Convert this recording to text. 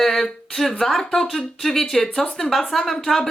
Czy warto, czy wiecie, co z tym balsamem trzeba by